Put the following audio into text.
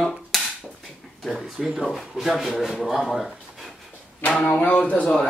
Senti, su intro, così anche le proviamo ora. No, no, una volta sola.